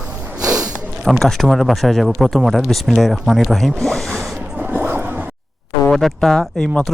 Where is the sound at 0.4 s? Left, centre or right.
Right.